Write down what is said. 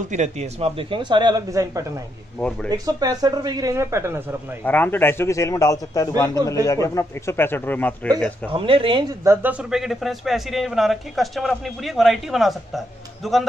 चलती रहती है। इसमें आप देखेंगे सारे अलग डिजाइन पैटर्न आएंगे। बहुत बढ़िया। 165 रुपए की रेंज में पैटर्न है सर अपना ये। आराम से 250 की सेल में डाल सकता है दुकान के अंदर ले जाके अपना। 165 रुपए मात्र रेट है इसका। हमने रेंज 10-10 रुपए के डिफरेंस पे ऐसी रेंज बना रखी है, कस्टमर अपनी पूरी एक वैरायटी बना सकता है दुकानदार।